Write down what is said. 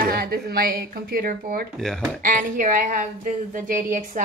This is my computer board. Yeah. And here I have, this is the JDXI.